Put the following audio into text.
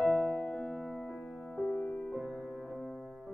(no speech)